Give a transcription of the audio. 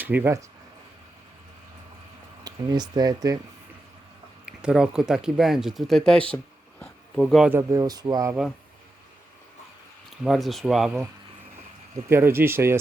Śpiewać. Niestety to roku taki będzie. Tutaj też pogoda była słaba. Bardzo słabo. Dopiero dzisiaj jest.